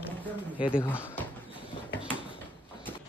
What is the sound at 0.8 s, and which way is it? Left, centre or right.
Speech, centre.